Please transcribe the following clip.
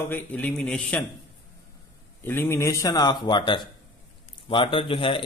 हो गई? Elimination of water. Water जो है।